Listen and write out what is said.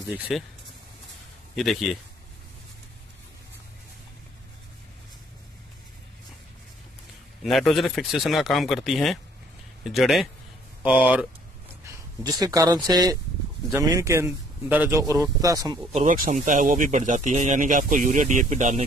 नजदीक से ये देखिए, नाइट्रोजन फिक्सेशन का काम करती हैं जड़ें, और जिसके कारण से जमीन के अंदर जो उर्वरक क्षमता है वो भी बढ़ जाती है। यानी कि आपको यूरिया डीएपी डालने।